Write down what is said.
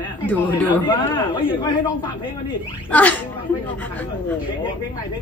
ดูดู บ้าเฮ้ยค่อยให้น้องฝากเพลงก่อนดิ เพลงใหม่เพลง